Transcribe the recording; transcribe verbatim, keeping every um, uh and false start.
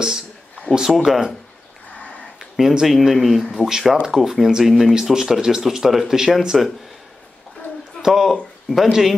Usługę między innymi dwóch świadków, między innymi stu czterdziestu czterech tysięcy, to będzie im